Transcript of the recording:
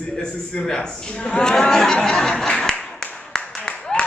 Esi-serious.